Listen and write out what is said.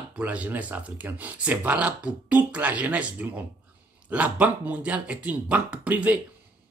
Pour la jeunesse africaine. C'est valable pour toute la jeunesse du monde. La Banque mondiale est une banque privée.